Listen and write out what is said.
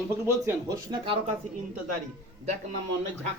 ফকির বলছেন, হোস না কারো কাছে ইন্তজারি, দেখ না মনে ঝাঁক।